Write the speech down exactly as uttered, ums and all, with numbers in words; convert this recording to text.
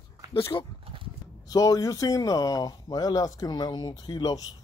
Let's go. So you've seen uh, my Alaskan Malamute, he loves